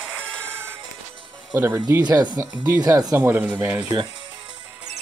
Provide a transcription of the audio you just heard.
Whatever, Deez has somewhat of an advantage here.